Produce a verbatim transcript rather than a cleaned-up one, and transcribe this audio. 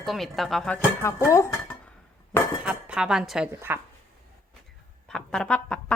조금 이따가 확인하고 밥, 밥 안 쳐야 돼. 밥. 밥, 빠라, 밥, 밥, 밥.